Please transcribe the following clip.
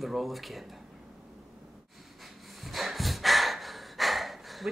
The role of Kip.